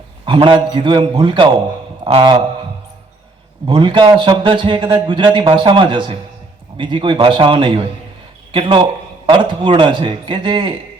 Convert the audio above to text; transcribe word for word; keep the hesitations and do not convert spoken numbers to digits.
હમણાં જ કીધું એમ ભૂલકાઓ, આ ભૂલકા શબ્દ છે એ કદાચ ગુજરાતી ભાષામાં જ હશે, બીજી કોઈ ભાષામાં નહીં હોય. કેટલો અર્થપૂર્ણ છે કે જે.